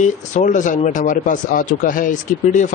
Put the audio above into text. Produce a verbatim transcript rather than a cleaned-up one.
Solved assignment हमारे पास आ चुका है। इसकी P D F.